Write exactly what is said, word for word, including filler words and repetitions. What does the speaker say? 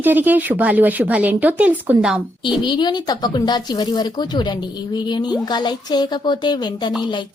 జరిగే శుభాలు అశుభాలేంటో తెలుసుకుందాం. ఈ వీడియోని తప్పకుండా చివరి వరకు చూడండి. ఈ వీడియోని ఇంకా లైక్ చేయకపోతే వెంటనే లైక్.